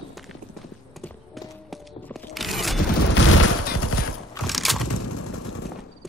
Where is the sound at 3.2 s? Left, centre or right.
Left.